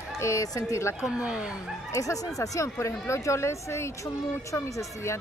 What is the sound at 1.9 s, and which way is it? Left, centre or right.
Speech, left.